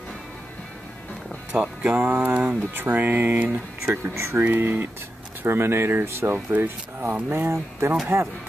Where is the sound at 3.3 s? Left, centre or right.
Right.